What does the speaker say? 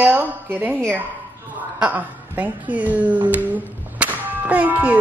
Get in here. Uh-uh. Thank you. Thank you.